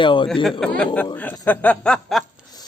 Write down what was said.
Aw ti.